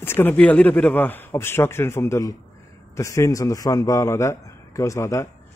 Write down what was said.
It's going to be a little bit of a obstruction from the fins on the front bar like that. It goes like that.